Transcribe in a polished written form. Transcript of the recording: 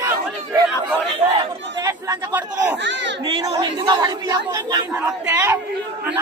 నేను నిండుగా. వస్తే.